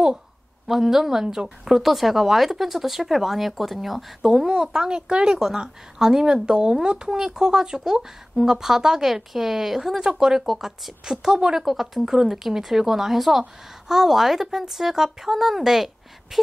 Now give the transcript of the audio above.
완전 만족. 그리고 또 제가 와이드 팬츠도 실패를 많이 했거든요. 너무 땅에 끌리거나 아니면 너무 통이 커가지고 뭔가 바닥에 이렇게 흐느적거릴 것 같이 붙어버릴 것 같은 그런 느낌이 들거나 해서 아, 와이드 팬츠가 편한데